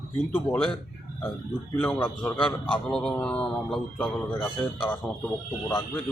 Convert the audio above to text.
কিন্তু বলে jute mill এবং রাজ্য সরকার আদালত অবমাননা মামলা উচ্চ আদালতের কাছে তারা সমস্ত বক্তব্য রাখবে।